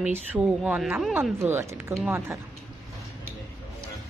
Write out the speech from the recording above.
Tiramisu ngon lắm, ngon vừa, chẳng có ngon thật.